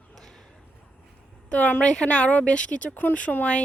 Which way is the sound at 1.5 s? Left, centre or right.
Left.